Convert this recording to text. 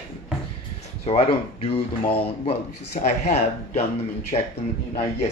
So I don't do them all. Well, I have done them and checked them. And yes,